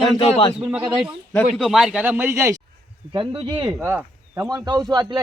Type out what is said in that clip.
તને કહું પાછું. નક્કી તો મારી કાકા મરી જાય. ચંદુજી, હા. તમને કહું છું, આ પેલા.